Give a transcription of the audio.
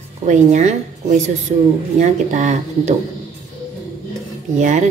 Kuenya, kue susunya kita bentuk biar.